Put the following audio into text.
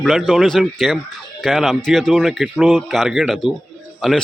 Blood donation camp કયા નામથી હતું અને કેટલું ટાર્ગેટ હતું અને?